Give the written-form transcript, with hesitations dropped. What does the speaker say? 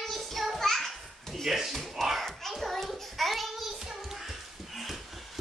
So fast. Yes, you are. I'm going so fast.